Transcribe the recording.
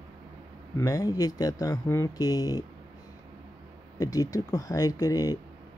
मैं ये चाहता हूँ कि एडिटर को हायर करे।